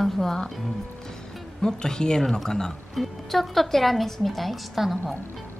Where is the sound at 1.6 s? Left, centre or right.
Centre.